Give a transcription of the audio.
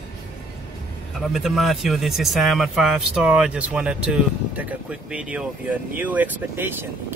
Hello, Mr. Matthew. This is Sam at 5 Star. I just wanted to take a quick video of your new expedition.